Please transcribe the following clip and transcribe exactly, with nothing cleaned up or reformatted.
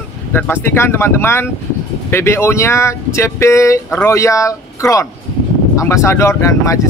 Dan pastikan teman-teman P B O-nya C P Royal Crown, Ambasador dan Majestic.